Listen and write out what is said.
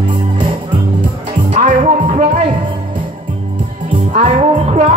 I won't cry. I won't cry.